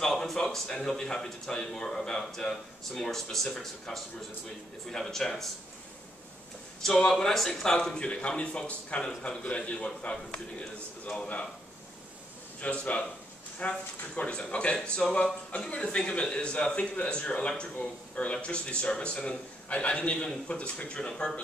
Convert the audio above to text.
Development folks, and he'll be happy to tell you more about some more specifics of customers if we have a chance. So when I say cloud computing, how many folks kind of have a good idea what cloud computing is all about? Just about half, three quarters in. Okay, so a good way to think of it is think of it as your electrical or electricity service, and then I didn't even put this picture in on purpose.